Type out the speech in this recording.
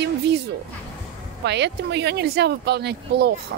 Визу. Поэтому ее нельзя выполнять плохо.